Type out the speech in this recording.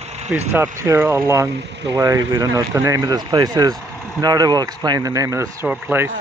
We stopped here along the way. We don't know what the name of this place is. Narda will explain the name of the store place.